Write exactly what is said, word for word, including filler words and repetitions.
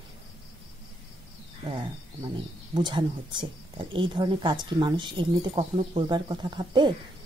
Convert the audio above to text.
মানে বোঝানো হচ্ছে। এই ধরনের কাজ কি মানুষ এমনিতে কখনো করবার কথা ভাববে?